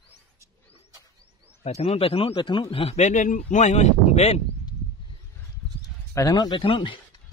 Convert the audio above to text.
ไปทางนู้นไปทางนู้นไปทางนู้นเบนเบนมวยมวยเบน ไปทางนู้นไปทางนู้น